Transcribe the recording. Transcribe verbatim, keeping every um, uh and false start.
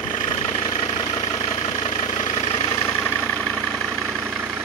(no speech)